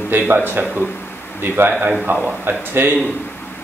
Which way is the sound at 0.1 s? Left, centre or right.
Right.